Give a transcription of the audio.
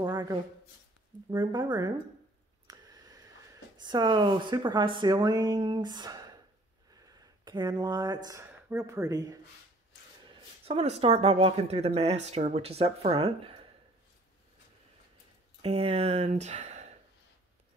I go room by room. So super high ceilings, can lights, real pretty. So I'm going to start by walking through the master, which is up front. And